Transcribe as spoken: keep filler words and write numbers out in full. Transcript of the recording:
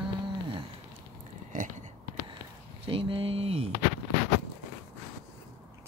Jeannie.